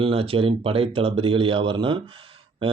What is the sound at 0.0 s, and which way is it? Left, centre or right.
Speech, right.